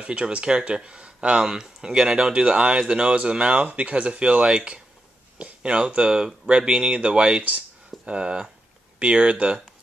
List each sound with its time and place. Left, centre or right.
0.0 s speech: right